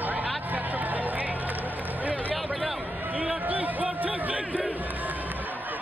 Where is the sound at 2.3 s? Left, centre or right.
Centre.